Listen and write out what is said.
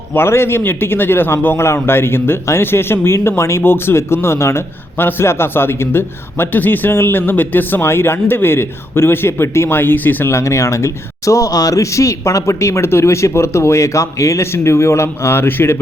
വളരെയധികം ഞെട്ടിക്കുന്ന ചില സംഭവങ്ങളാണ് ഉണ്ടായിരിക്കുന്നത്. അതിനുശേഷം വീണ്ടും മണി ബോക്സ് വെക്കുന്നു എന്നാണ് മനസ്സിലാക്കാൻ സാധിക്കുന്നത്. മറ്റു സീസണുകളിൽ നിന്നും വ്യത്യസ്തമായി രണ്ട് പേര് ഒരുപക്ഷെ പെട്ടിയുമായി ഈ സീസണിൽ അങ്ങനെയാണെങ്കിൽ ഋഷി പണപ്പെട്ടിയും എടുത്ത് ഒരുപക്ഷെ പുറത്തു പോയേക്കാം. 7 ലക്ഷം രൂപയോളം ഋഷിയുടെ.